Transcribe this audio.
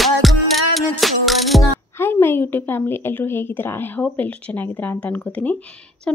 Hi my YouTube family, ಎಲ್ಲರೂ ಹೇಗಿದ್ದೀರಾ? I hope ಎಲ್ಲರೂ ಚೆನ್ನಾಗಿದ್ದೀರಾ ಅಂತ ಅನ್ಕೋತೀನಿ. ಸೊ